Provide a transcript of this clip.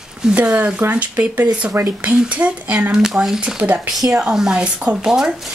The grunge paper is already painted, and I'm going to put up here on my scoreboard.